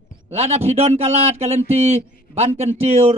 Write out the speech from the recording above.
Lada phi don ka lad ka lynti ban kyntiew.